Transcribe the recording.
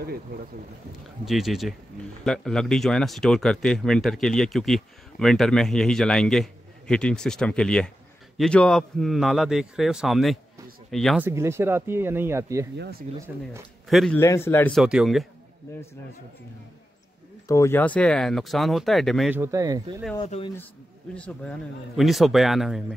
थोड़ा सा। जी जी जी। लकड़ी जो है ना स्टोर करते हैं विंटर के लिए, क्योंकि विंटर में यही जलाएंगे हीटिंग सिस्टम के लिए। ये जो आप नाला देख रहे हो सामने, यहाँ से ग्लेशियर आती है या नहीं आती है? यहाँ से ग्लेशियर नहीं आती। फिर लैंडस्लाइड्स होती होंगे। लैंडस्लाइड्स होती हैं। तो यहाँ से नुकसान होता है, डैमेज होता है? पहले हुआ था 1992 में। 1992 में।